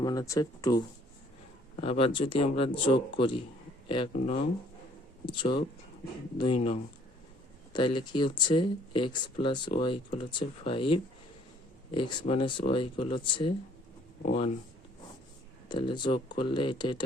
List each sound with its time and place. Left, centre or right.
0.0 s speech: centre
15.7 s speech: centre